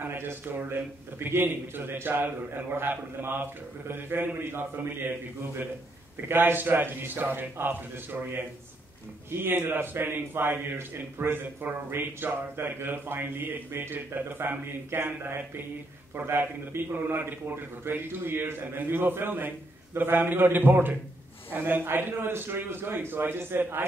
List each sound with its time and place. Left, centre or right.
0.0 s a man's voice: right
6.2 s a man's voice: right